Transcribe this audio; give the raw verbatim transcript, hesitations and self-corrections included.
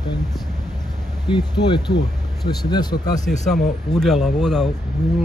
I to je to. Što se desilo kasnije, samo urljala voda.